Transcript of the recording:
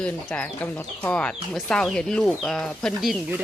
นจ้ะกำหนดคลอดเมื่อเช้าเห็นลูกเพิ่นดิ้นอยู่